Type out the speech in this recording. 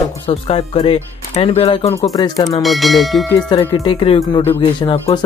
को सब्सक्राइब करें and bell icon को प्रेस करना मत भूलें, क्योंकि इस तरह की टेक रिव्यू की नोटिफिकेशन आपको।